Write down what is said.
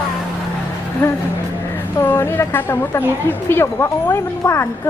โอ้นี่นะคะตะมุตะมิพี่หยกบอกว่าโอ้ยมันหวานเกิ